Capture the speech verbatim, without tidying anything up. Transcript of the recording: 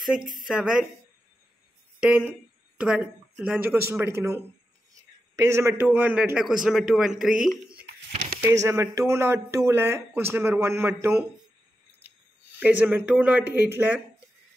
Six seven ten twelve இந்த அஞ்சு question படிக்கணும். Page number two ஹண்ட்ரடில் question number two one three, page number two nought டூவில் question number one மட்டும், page number two not எயிட்டில்.